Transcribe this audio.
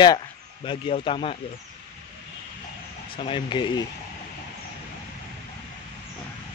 Ya, Bahagia Utama tuh. Sama MGI. Nah.